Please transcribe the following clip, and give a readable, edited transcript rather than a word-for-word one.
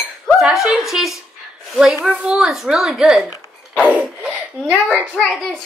It actually tastes flavorful. It's really good. Never try this.